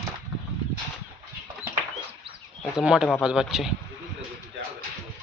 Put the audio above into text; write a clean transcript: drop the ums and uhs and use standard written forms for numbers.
एकदम मोठ्या मापात बच्चे.